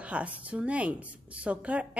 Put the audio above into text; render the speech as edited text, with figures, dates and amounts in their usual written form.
Has two names, soccer.